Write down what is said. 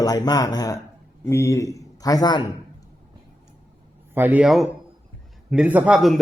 อะไรมากนะฮะ มีท้ายสั้น ไฟเลี้ยว เน้นสภาพเ